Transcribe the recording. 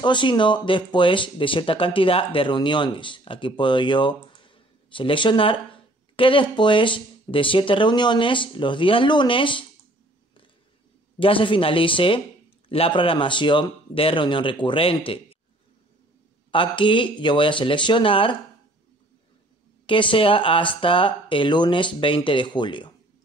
O si no, después de cierta cantidad de reuniones. Aquí puedo yo seleccionar que después de 7 reuniones, los días lunes, ya se finalice la programación de reunión recurrente. Aquí yo voy a seleccionar que sea hasta el lunes 20 de julio.